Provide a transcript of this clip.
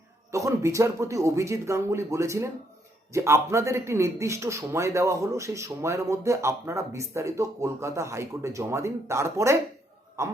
তখন বিচারপতি অভিজিৎ গাঙ্গুলি বলেছিলেন যে আপনাদের একটি নির্দিষ্ট সময় দেওয়া হলো, সেই সময়ের মধ্যে আপনারা বিস্তারিত কলকাতা হাইকোর্টে জমা দিন, তারপরে আমরা।